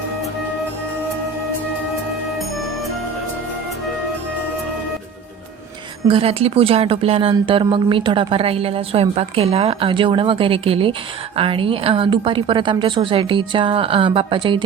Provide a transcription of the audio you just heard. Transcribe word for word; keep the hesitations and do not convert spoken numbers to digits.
घरातली पूजा आटोपल्यानंतर मग मी थोडाफार राहिलेला स्वयंपाक केला, अ, जेवणं वगैरे केली आणि अ, दुपारी परत आमच्या सोसायटीच्या अ, बाप्पाच्या इथे.